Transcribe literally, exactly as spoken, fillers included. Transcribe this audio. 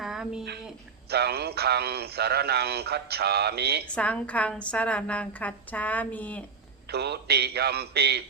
มิ สังฆังสรณังคัจฉามิ สังฆังสรณังคัจฉามิ ทุติยัมปิ